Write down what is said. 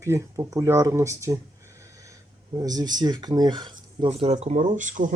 Популярності зі всіх книг доктора Комаровського.